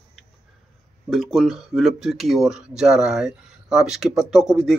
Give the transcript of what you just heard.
बिल्कुल विलुप्ति की ओर जा रहा है। आप इसके पत्तों को भी देख।